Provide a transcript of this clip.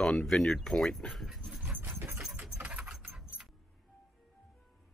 On Vineyard Point.